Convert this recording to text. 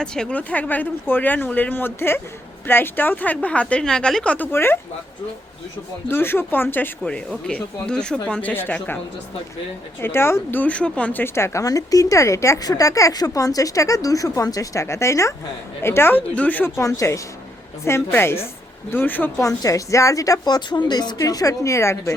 আচ্ছা, এগুলো থাকবে একদম কোরিয়ান উলের মধ্যে, প্রাইসটাও থাকবে হাতের নাগালে। কত করে? মাত্র 250। 250 করে। ওকে, 250 টাকা। এটাও 250 টাকা, মানে তিনটা রেট, 100 টাকা, 150 টাকা, 250 টাকা, তাই না? হ্যাঁ। এটাও 250, সেম প্রাইস 250। যার যেটা পছন্দ স্ক্রিনশট নিয়ে রাখবেন।